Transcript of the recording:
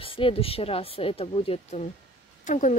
В следующий раз это будет такой.